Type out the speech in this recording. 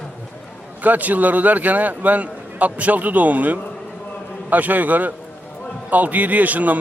Kaç yılları derken ben 66 doğumluyum. Aşağı yukarı 6-7 yaşından.